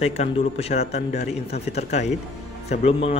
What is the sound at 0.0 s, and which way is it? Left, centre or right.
A man's voice, left.